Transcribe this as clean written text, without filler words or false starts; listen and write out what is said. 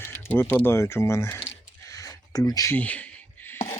Випадають у мене ключі.